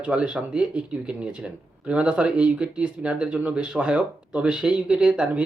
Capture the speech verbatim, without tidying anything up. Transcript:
চুয়াল্লিশ রান দিয়ে একটি উইকেট নিয়েছিলেন। প্রেমাদাসার এই উইকেটটি স্পিনারদের জন্য বেশ সহায়ক। তবে সেই উইকেটে তানভীর।